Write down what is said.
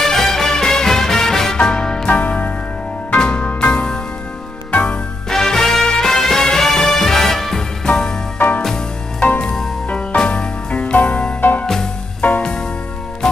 (no speech)